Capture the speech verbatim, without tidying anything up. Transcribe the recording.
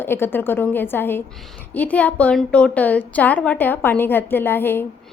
एकत्र करून घ्यायचं आहे. इथे आपण टोटल चार वाट्या पाणी घातलेलं आहे.